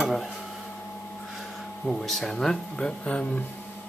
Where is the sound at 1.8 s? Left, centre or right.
Centre.